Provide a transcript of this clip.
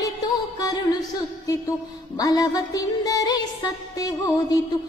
ಕರುಳು ಸುತ್ತಿತು, ಮಲವ ತಿಂದರೆ ಸತ್ತೆ ಹೋದಿತು.